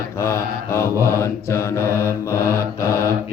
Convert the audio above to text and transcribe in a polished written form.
Avañcanā, mātā